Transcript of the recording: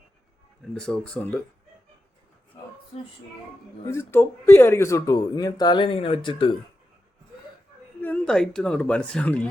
രണ്ട് സോക്സും ഉണ്ട്. ഇത് തൊപ്പിയായിരിക്കും സുട്ടു, ഇങ്ങനെ തലേന്ന് ഇങ്ങനെ വെച്ചിട്ട്. ഇതെന്തായിട്ടും അങ്ങോട്ട് മനസ്സിലാവുന്നില്ല.